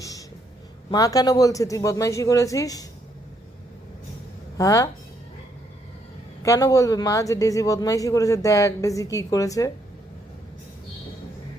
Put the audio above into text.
মা কেন বলছে তুই বদমাইশি করেছিস? হ্যাঁ, কেন বলবে মা যে ডেজি বদমাইশি করেছে? দেখ ডেজি কি করেছে।